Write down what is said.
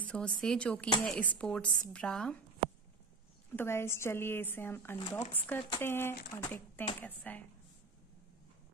मीशो से, जो कि है स्पोर्ट्स ब्रा। तो गाइस चलिए इसे हम अनबॉक्स करते हैं और देखते हैं कैसा है।